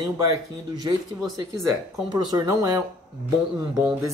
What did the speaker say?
O barquinho do jeito que você quiser. Como o professor não é um bom